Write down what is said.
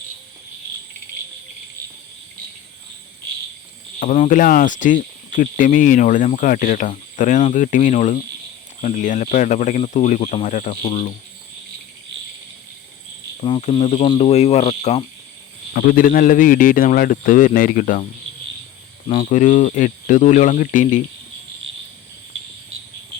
അപ്പോൾ നമുക്ക് ലാസ്റ്റ് കിട്ടിയ മീനുകൾ നമുക്ക് കാട്ടിട്ടാ. ഇത്രയും നമുക്ക് കിട്ടിയ മീനുകൾ കണ്ടില്ലേ, നല്ല പെടപെടയ്ക്കുന്ന തൂളിക്കുട്ടന്മാരാട്ടാ ഫുള്ളും. അപ്പോൾ നമുക്ക് ഇന്നത് കൊണ്ടുപോയി വറക്കാം. അപ്പോൾ ഇതിൽ നല്ല വീഡിയോ ആയിട്ട് നമ്മൾ അടുത്ത് വരുന്നതായിരിക്കും കേട്ടോ. നമുക്കൊരു 8 തൂളിയോളം കിട്ടിയിട്ടുണ്ട്.